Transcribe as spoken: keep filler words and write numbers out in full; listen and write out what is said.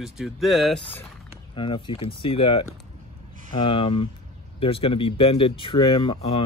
Is do this. I don't know if you can see that. Um, there's gonna be bended trim on.